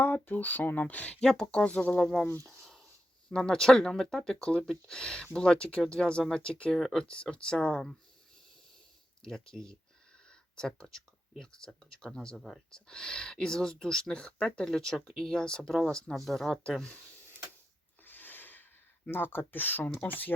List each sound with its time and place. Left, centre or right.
0.0 s speech: left
1.2 s speech: centre
2.0 s speech: centre
3.2 s speech: centre
4.4 s speech: centre
6.7 s speech: centre
7.0 s speech: centre
9.2 s speech: centre
12.4 s speech: centre
12.7 s speech: centre
18.0 s a sound: left
19.1 s speech: left